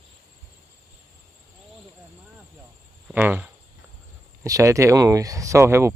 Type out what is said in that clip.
Saib thiab wb mus xauj saib puas.